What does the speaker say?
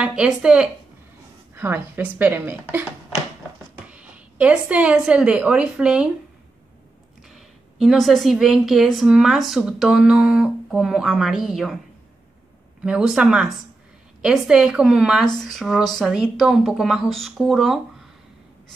Este, ay, espérenme. Este es el de Oriflame. Y no sé si ven que es más subtono como amarillo. Me gusta más. Este es como más rosadito, un poco más oscuro.